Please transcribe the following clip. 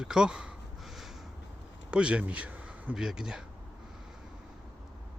Tylko po ziemi biegnie.